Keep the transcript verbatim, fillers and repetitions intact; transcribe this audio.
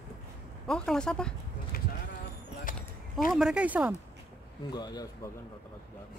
Oh, kelas apa? Kelas bahasa Arab, kelas. Oh, mereka Islam? Enggak, ya sebagian rata-rata.